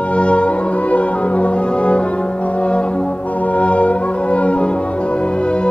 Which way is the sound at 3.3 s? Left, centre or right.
Left.